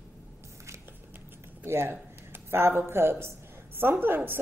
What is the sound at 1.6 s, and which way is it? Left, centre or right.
Speech, right.